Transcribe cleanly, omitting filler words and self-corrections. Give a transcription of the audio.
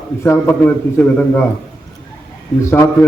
విశాఖపట్నం వైపు చూసే విధంగా ఈ సాఫ్ట్వేర్.